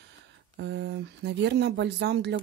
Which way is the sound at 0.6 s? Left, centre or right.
Right.